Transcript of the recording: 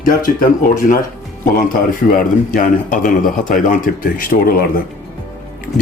Gerçekten orijinal olan tarifi verdim. Yani Adana'da, Hatay'da, Antep'te, işte oralarda.